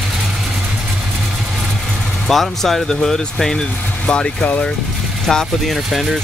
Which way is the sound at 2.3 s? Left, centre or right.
Centre.